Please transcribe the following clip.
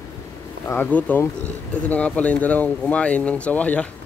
Nakagutom. Ito na nga pala yung dalawang kumain ng sawaya.